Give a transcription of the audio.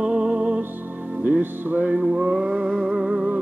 This vain world.